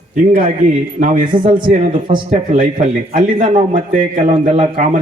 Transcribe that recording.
ಹಿಂಗಾಗಿ ನಾವು SSLC ಅನ್ನೋದು ಫಸ್ಟ್ ಸ್ಟೆಪ್ ಲೈಫಲ್ಲಿ. ಅಲ್ಲಿಂದ ನಾವು ಮತ್ತೆ ಕೆಲವೊಂದೆಲ್ಲ ಕಾಮರ್ಸ್.